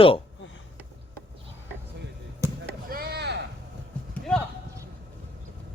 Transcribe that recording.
밀어.